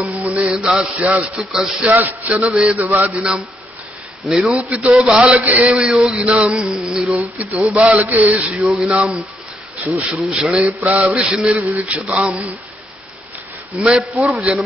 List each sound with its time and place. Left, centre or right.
0.0 s music: right
0.9 s mantra: right
1.4 s speech: centre
1.8 s a man's voice: right
2.5 s mantra: right
2.8 s a man's voice: right
4.3 s speech: centre
4.6 s mantra: right
5.3 s mantra: right; by 7.2 s centre
7.2 s mantra: right
10.3 s speech: centre
10.6 s mantra: right
13.8 s mantra: right